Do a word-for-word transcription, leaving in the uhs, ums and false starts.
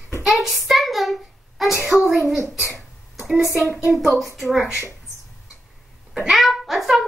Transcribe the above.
And extend them until they meet in the same in both directions. But now, let's talk